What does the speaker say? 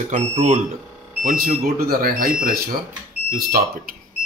Controlled. Once you go to the high pressure, you stop it.